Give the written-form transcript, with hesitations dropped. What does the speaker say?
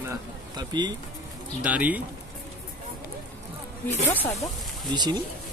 Nah, tapi dari Migros ada. Di sini.